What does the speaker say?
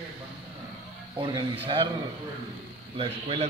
Organizar la escuela.